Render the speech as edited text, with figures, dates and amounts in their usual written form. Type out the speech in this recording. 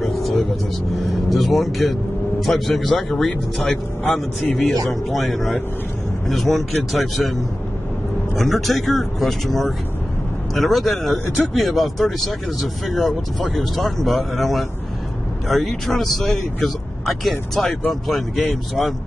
To tell you about this. This one kid types in, because I can read the type on the TV as I'm playing, right? And this one kid types in, Undertaker? Question mark. And I read that, and it took me about 30 seconds to figure out what the fuck he was talking about. And I went, are you trying to say, because I can't type, I'm playing the game, so I'm